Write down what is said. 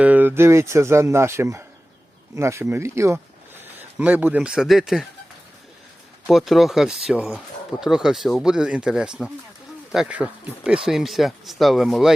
Дивіться за нашими відео. Ми будемо садити потрохи всього. Потрохи всього. Буде інтересно. Так що підписуємося, ставимо лайк.